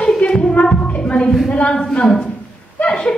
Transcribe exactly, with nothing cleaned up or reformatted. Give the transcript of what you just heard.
Should give him my pocket money from the last month. That should